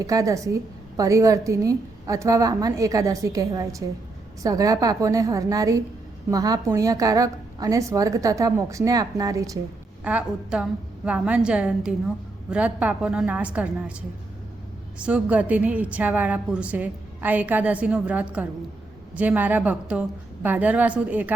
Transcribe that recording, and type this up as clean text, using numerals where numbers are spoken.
એકાદશી પરિવર્તિની અથવા વામન એકાદશી કહેવાય છે. સઘળા પાપોને હરનારી, મહાપુણ્યકારક અને સ્વર્ગ તથા મોક્ષને આપનારી છે. આ ઉત્તમ વામન જયંતીનું વ્રત પાપોનો નાશ કરનાર છે. શુભ ગતિની ઈચ્છાવાળા પુરુષે આ એકાદશીનું વ્રત કરવું. જે મારા ભક્તો ભાદરવા સુદ.